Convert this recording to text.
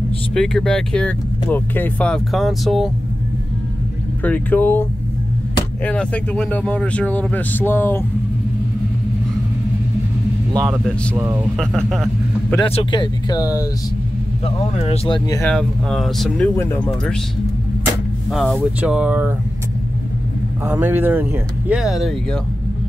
Speaker back here, little K5 console. Pretty cool. And I think the window motors are a little bit slow. A lot of bit slow. But that's okay because the owner is letting you have some new window motors, which are, maybe they're in here. Yeah, there you go.